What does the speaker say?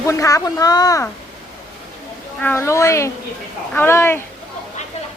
คุณครับคุณพ่อ เอาลุย เอาเลย